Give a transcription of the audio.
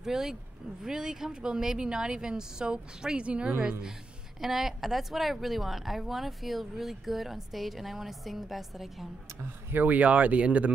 Really, really comfortable, maybe not even so crazy nervous. And that's what I really want. I want to feel really good on stage, and I want to sing the best that I can. Here we are at the end of the